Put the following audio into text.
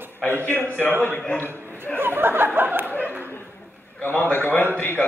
А эфира все равно не будет. Команда КВН 3.